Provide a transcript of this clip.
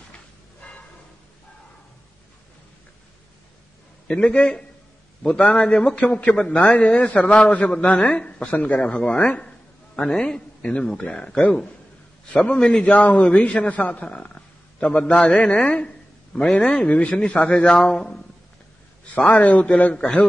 એટલે કે પોતાના જે મુખ્ય મુખ્ય બધા જે સરદારો છે બધાને પસંદ કર્યા ભગવાને અને એને મોકલ્યા. કહ્યું સબ મિલી જાઓ વિભીષણ સાથા, તો બધા જઈને મળીને વિભીષણની સાથે જાઓ. સારે એવું તિલક કહ્યું.